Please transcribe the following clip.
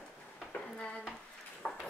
And then